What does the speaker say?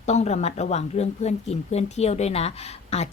ต้องระมัดระวังเรื่องเพื่อนกินเพื่อนเที่ยวด้วยนะอาจ